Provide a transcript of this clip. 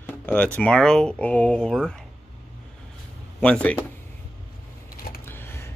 Tomorrow or Wednesday.